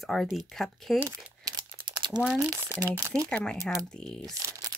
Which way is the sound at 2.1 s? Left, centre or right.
Centre.